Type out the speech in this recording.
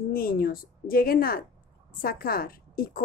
Niños lleguen a sacar y